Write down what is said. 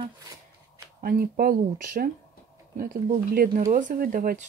Они получше. Этот был бледно-розовый. Давайте.